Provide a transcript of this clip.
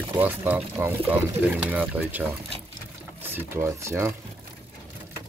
Cu asta am cam terminat aici situația.